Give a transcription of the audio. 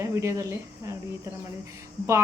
ವಿಡಿಯೋದಲ್ಲಿ. ನೋಡಿ, ಈ ಥರ ಮಾಡಿ.